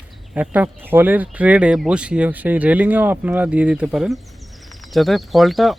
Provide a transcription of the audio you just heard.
একটা ফলের ট্রেডে বসিয়ে সেই রেলিংয়েও আপনারা দিয়ে দিতে পারেন, যাতে ফলটা